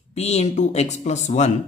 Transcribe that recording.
P into x plus 1.